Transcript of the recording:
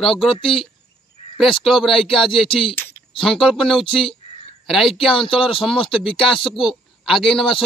ପ୍ରଗତି press club Raikia ଆଜି ଏଠି ସଂକଳ୍ପ ନେଉଛି ରାଇକିଆ ଅଞ୍ଚଳର ସମସ୍ତ ବିକାଶକୁ ଆଗେଇ ନେବା।